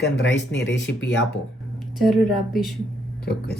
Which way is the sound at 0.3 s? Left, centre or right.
Left.